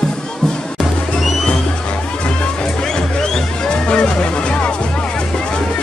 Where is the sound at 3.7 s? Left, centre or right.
Left.